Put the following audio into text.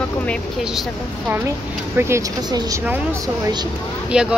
Vou comer porque a gente tá com fome, porque, tipo assim, a gente não almoçou hoje. E agora.